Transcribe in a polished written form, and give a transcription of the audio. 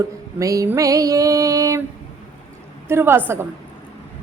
மெய்மையே. Thiruvasagam.